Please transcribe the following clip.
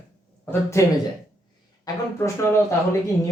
অর্থাৎ থেমে যায়। এখন প্রশ্ন হলো, তাহলে কি?